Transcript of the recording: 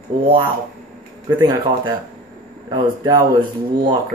Wow. Good thing I caught that. That was luck.